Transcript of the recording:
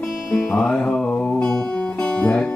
I hope that.